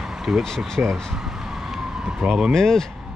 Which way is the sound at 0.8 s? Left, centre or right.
Right.